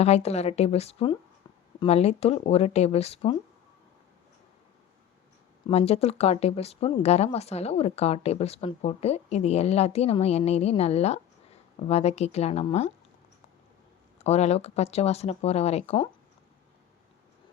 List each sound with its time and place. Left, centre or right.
0.0 s speech: left
5.6 s speech: left
14.2 s speech: left